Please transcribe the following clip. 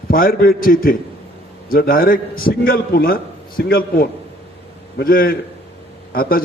Fire ब्रिगेडच्या इथे जर डायरेक्ट सिंगल पोल, हा सिंगल पोल म्हणजे आता.